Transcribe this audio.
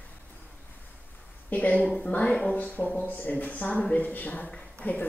Ik ben Mai Oostvogels en samen met Jacques hebben